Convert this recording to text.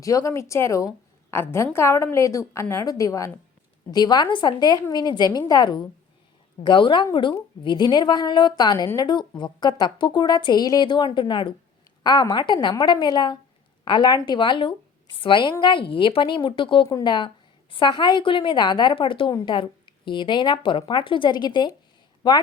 ఉద్యోగం ఇచ్చారో అర్థం కావడం లేదు అన్నాడు దివాను. దివాను సందేహం విని జమీందారు, గౌరాంగుడు విధి నిర్వహణలో తానెన్నడూ ఒక్క తప్పు కూడా చేయలేదు అంటున్నాడు. ఆ మాట నమ్మడం ఎలా? అలాంటి వాళ్ళు స్వయంగా ఏ పని ముట్టుకోకుండా సహాయకుల మీద ఆధారపడుతూ ఉంటారు. ఏదైనా పొరపాట్లు జరిగితే